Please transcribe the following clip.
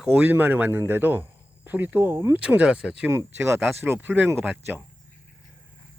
5일 만에 왔는데도 풀이 또 엄청 자랐어요. 지금 제가 낫으로 풀 벤 거 봤죠?